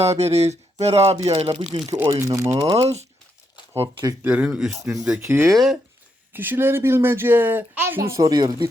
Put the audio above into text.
Beraberiz ve Rabia ile bugünkü oyunumuz popkeklerin üstündeki kişileri bilmece. Evet. Şimdi soruyoruz. Bir